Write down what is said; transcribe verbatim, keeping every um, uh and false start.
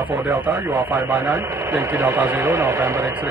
Four Delta, you are five by nine, Yankee Delta zero, November X-ray.